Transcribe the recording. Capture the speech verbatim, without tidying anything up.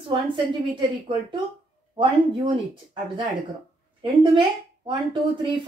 One centimetre equal to one unit அப்படிதான் எடுக்கிறோம். ரெண்டுமே one two three.